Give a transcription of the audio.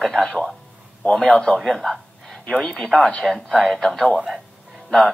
跟他说，我们要走运了，有一笔大钱在等着我们。那。